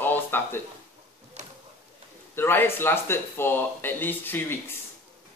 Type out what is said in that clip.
All started. The riots lasted for at least 3 weeks.